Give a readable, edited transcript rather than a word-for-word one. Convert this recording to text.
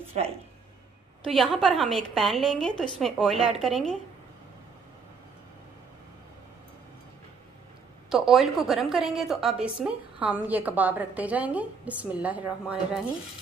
Fry. तो यहाँ पर हम एक पैन लेंगे, तो इसमें ऑयल ऐड करेंगे। तो ऑयल को गरम करेंगे। तो अब इसमें हम ये कबाब रखते जाएंगे। बिस्मिल्लाहिर्रहमानिर्रहीम।